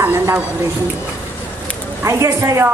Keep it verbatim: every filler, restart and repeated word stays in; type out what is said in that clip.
않는다고 그러시니까. 알겠어요.